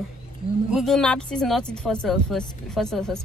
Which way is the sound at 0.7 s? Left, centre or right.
Centre.